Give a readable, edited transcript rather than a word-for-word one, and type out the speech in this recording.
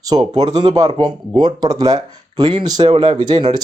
So பொறுத்து வந்து பார்ப்போம். கோட் படத்தில் க்ளீன் சேவில் விஜய் நடிச்சு.